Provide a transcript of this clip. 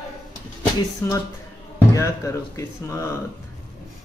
किस्मत क्या करो किस्मत।